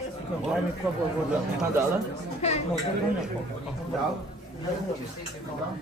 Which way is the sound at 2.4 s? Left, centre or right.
Centre.